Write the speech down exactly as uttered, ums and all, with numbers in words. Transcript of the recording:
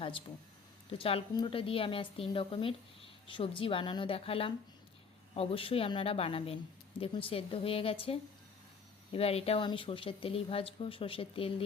ভাজবো। তো চাল কুমড়োটা দিয়ে আমি আজ তিন রকমের সবজি বানানো দেখালাম, অবশ্যই আপনারা বানাবেন। দেখুন সেদ্ধ হয়ে গেছে। এবার এটাও আমি সর্ষের তেলেই ভাজবো। সর্ষের তেল দিয়ে।